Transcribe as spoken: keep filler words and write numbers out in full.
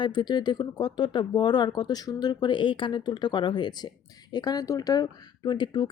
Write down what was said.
আর ভিতরে দেখুন কতটা বড় আর কত সুন্দর করে এই কানের দুলটা করা হয়েছে। এই কানের দুলটা টোয়েন্টি টু।